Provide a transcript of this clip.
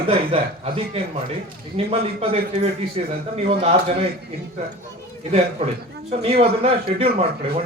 ಇದೆ ಇದೆ. ಅದಕ್ಕೆ ಏನ್ ಮಾಡಿ, ಈಗ ನಿಮ್ಮಲ್ಲಿ 25 KV DC ಇದೆ ಅಂತ ನೀವೊಂದು ಆರು ಜನ ಇದೆ ಅನ್ಕೊಳ್ಳಿ. ಸೊ ನೀವು ಅದನ್ನ ಶೆಡ್ಯೂಲ್ ಮಾಡ್ಕೊಳ್ಳಿ.